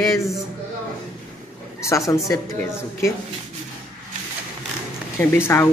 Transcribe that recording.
13 67 13, ok. Kenbe sa.